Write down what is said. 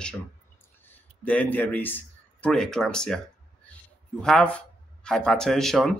Then there is preeclampsia. You have hypertension.